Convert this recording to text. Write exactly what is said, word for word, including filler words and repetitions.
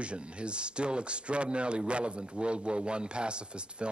His still extraordinarily relevant World War One pacifist film.